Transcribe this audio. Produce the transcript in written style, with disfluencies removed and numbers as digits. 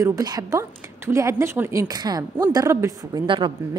بالحبه تولي عندنا شغل une crème، ونضرب بال fouet، نضرب.